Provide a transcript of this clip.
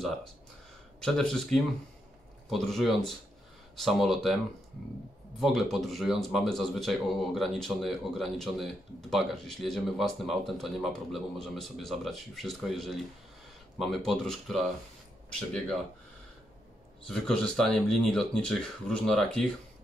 Zaraz. Przede wszystkim podróżując samolotem, w ogóle podróżując, mamy zazwyczaj ograniczony bagaż. Jeśli jedziemy własnym autem, to nie ma problemu, możemy sobie zabrać wszystko. Jeżeli mamy podróż, która przebiega z wykorzystaniem linii lotniczych różnorakich,